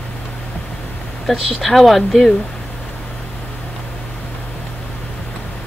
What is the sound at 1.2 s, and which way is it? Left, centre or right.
Speech, centre.